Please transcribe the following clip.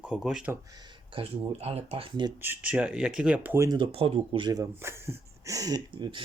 Kogoś, to każdy mówi, ale pachnie, jakiego ja płynu do podłóg używam.